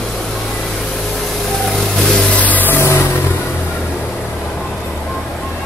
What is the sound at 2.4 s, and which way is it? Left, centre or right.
Vehicle, left.